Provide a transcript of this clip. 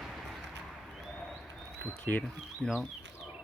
โอเคนะครับพี่น้อง